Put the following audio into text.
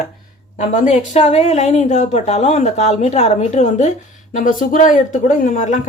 நம்ம வந்து எக்ஸ்ட்ராவே லைனிங் தேவைப்பட்டாலும் அந்த 1/4 மீட்ரு 1/2 மீட்ரு வந்து நம்ம சுகுரா எடுத்து கூட இந்த மாதிரிலாம்.